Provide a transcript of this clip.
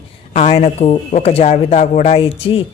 ఆయనకు ఒక జాబితా కూడా ఇచ్చి.